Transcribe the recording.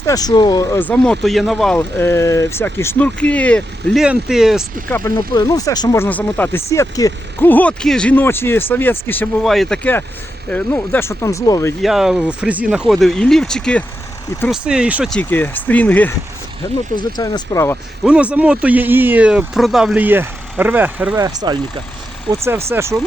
Те, що замотує навал, всякі шнурки, ленти, капельно, ну все, що можна замотати, сітки, колготки жіночі, совєтські ще буває таке. Ну, де що там зловить. Я в фрезі знаходив і лівчики, і труси, і що тільки, стрінги. Ну, то звичайна справа. Воно замотує і продавлює, рве сальника. Оце все, що.